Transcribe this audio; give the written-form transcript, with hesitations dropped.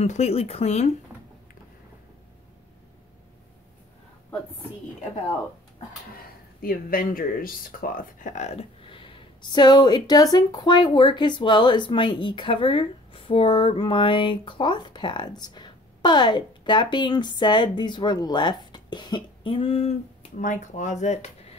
Completely clean. Let's see about the Avengers cloth pad. So it doesn't quite work as well as my Ecover for my cloth pads. But that being said, these were left in my closet.